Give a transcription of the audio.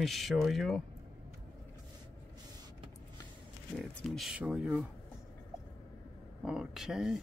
Me show you. Let me show you. Okay.